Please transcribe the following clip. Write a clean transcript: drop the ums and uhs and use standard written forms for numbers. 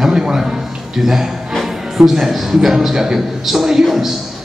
How many want to do that? Who's next? Who's got healing? So many healings.